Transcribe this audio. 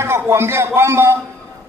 Nataka kuambia kwamba.